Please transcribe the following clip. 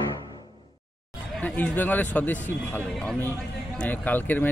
হ্যাঁ, ইস্টবেঙ্গলের স্বদেশি ভালো। আমি কালকের।